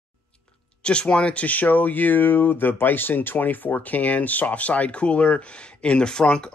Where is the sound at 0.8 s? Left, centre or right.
Left.